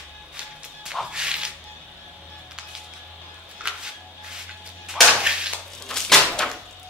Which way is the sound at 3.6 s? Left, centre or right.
Right.